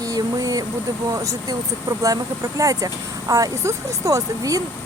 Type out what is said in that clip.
І ми будемо жити у цих проблемах і прокляттях. А Ісус Христос, Він